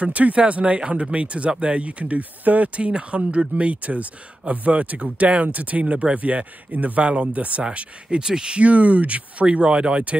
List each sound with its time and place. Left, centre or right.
0.0 s speech: right
7.0 s speech: right